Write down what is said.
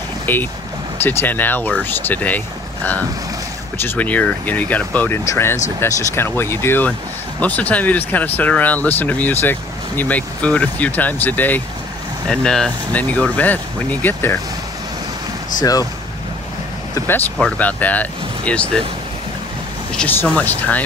8 to 10 hours today, which is when you got a boat in transit. That's just kind of what you do. And most of the time you just kind of sit around, listen to music, and you make food a few times a day, and then you go to bed when you get there. So the best part about that is that there's just so much time.